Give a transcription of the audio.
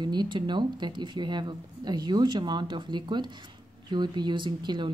You need to know that if you have a huge amount of liquid, you would be using kiloliters.